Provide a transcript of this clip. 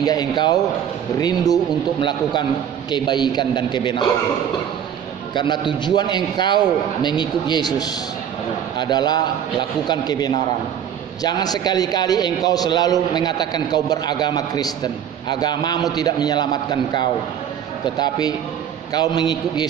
Engkau rindu untuk melakukan kebaikan dan kebenaran. Karena tujuan engkau mengikut Yesus adalah lakukan kebenaran. Jangan sekali-kali engkau selalu mengatakan kau beragama Kristen. Agamamu tidak menyelamatkan kau. Tetapi kau mengikut Yesus.